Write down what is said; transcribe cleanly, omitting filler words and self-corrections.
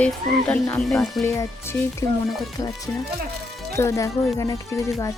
এই ফুলটার নাম আমি ভুলে যাচ্ছি, ঠিক মনে করতে পারছি না। তো দেখো এখানে কিছু কিছু গাছ।